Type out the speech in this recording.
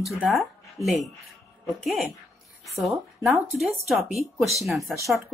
To the lake. Okay. So now today's topic, question answer, short.